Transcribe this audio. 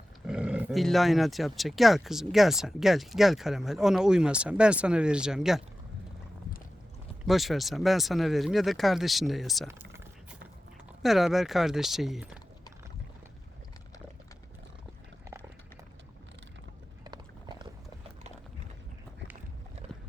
İlla inat yapacak. Gel kızım gel sen. Gel gel Karamel. Ona uymasan ben sana vereceğim gel. Boş versen ben sana veririm ya da kardeşinle yesen. Beraber kardeşçe yiyin.